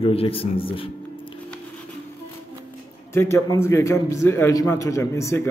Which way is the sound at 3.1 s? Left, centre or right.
Centre.